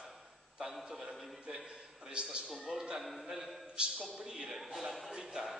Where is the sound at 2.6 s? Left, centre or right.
Centre.